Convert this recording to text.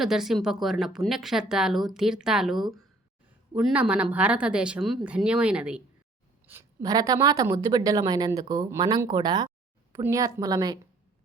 దర్శింపకోరిన పుణ్యక్షేత్రాలు, తీర్థాలు ఉన్న మన భారతదేశం ధన్యమైనది. భరతమాత ముద్దుబిడ్డలమైనందుకు మనం కూడా పుణ్యాత్ములమే.